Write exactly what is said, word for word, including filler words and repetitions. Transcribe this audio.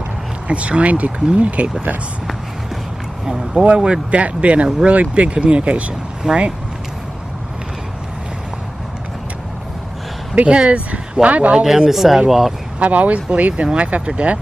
It's trying to communicate with us. And boy, would that been a really big communication, right? Because I've walk right down the believed, sidewalk. I've always believed in life after death.